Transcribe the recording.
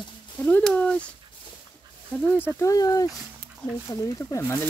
Saludos. Saludos a todos. Saluditos, pues, mándele.